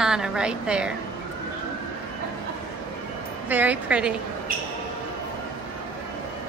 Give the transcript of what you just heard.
Right there. Very pretty.